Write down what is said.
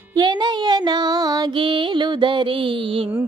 ఎనయనాగేలు ధరించి.